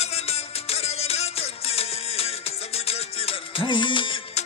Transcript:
(no speech)